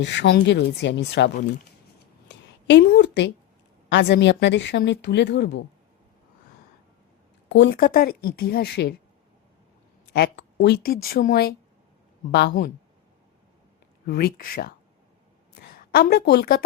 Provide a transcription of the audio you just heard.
সঙ্গে রয়েছে আমি শ্রাবণী। এই মুহূর্তে আজ আমি আপনাদের সামনে তুলে ধরব কলকাতার ইতিহাসের এক ঐতিহ্যময় বাহন রিক্সা। আমরা কলকাতা।